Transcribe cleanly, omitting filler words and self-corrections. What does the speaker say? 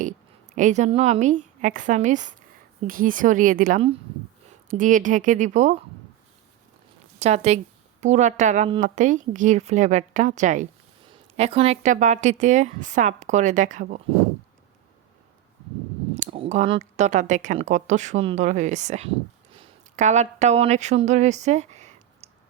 এই জন্য আমি এক চামচ ঘি ছড়িয়ে দিলাম, দিয়ে ঢেকে দিব যাতে পুরাটা রান্নাতেই ঘির ফ্লেভারটা যায়। এখন একটা বাটিতে সার্ভ করে দেখাবো। ঘনত্বটা দেখেন কত সুন্দর হয়েছে, কালারটাও অনেক সুন্দর হয়েছে।